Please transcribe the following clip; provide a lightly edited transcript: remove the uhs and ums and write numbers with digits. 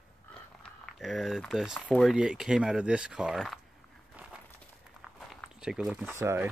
The 488 came out of this car. Take a look inside.